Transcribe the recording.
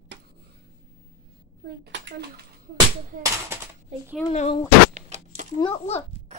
Like, what the heck? Like, you know. No, look.